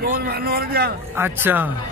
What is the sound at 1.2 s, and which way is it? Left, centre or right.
Speech, centre.